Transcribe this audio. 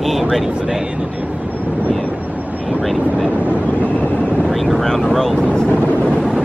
He ain't ready for that internet. Yeah, he ain't ready for that. Ring around the roses.